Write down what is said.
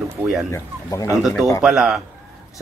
Po yan. Yeah, abang namin Ang totoo pala,